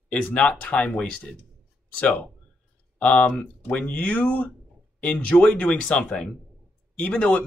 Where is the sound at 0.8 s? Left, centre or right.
Centre.